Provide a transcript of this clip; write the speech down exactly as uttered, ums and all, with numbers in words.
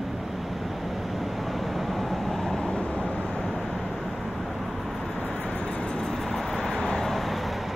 (no speech)